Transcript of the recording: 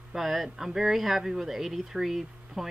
But I'm very happy with 83.